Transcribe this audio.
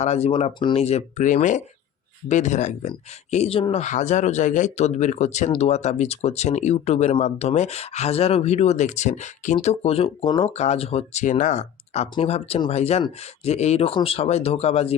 সারা জীবন আপনার নিজের প্রেমে বেঁধে রাখবেন। এই জন্য হাজারো জায়গায় তদবির করছেন, দোয়া তাবিজ করছেন, ইউটিউবের মাধ্যমে হাজারো ভিডিও দেখছেন, কিন্তু কোনো কাজ হচ্ছে না। আপনি ভাবছেন ভাইজান যে এই রকম সবাই ধোকাবাজি।